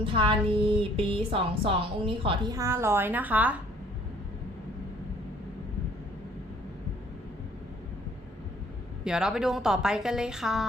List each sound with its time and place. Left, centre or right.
0.0 s a woman's voice: right
9.0 s a woman's voice: centre